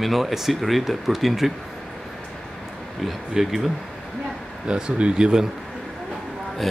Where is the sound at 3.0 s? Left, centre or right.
Centre.